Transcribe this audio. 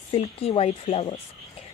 Silky white flowers.